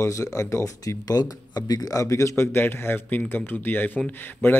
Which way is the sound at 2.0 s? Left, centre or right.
Left.